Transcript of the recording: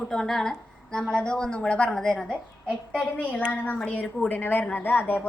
കൊണ്ടാണ് നമ്മളത് ഒന്നും കൂടെ പറഞ്ഞു തരുന്നത്. 8 അടി നീളമാണ് നമ്മുടെ ഈ ഒരു കൂടിന് വരുന്നത്. അതേപോലെ.